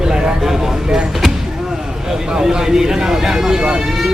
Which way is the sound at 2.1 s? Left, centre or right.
Centre.